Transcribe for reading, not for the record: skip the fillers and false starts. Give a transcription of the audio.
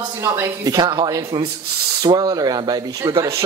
Do not make you. You can't hide anything. Just swirl it around, baby. We've got a